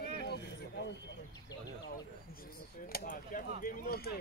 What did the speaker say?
Tak, Jakub, 2 minuty.